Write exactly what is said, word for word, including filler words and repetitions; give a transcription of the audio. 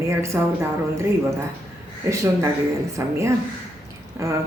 ಎರಡು ಸಾವಿರದ ಆರು ಅಂದರೆ ಇವಾಗ ಎಷ್ಟೊಂದಾಗಿದೆ ಅಲ್ಲ ಸಮಯ.